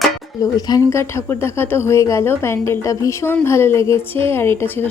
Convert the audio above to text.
এখানকার ঠাকুর দেখা তো হয়ে গেল, প্যান্ডেলটা ভীষণ ভালো লেগেছে। আর এটা ছিল